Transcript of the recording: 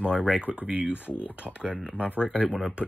My very quick review for Top Gun Maverick. I didn't want to put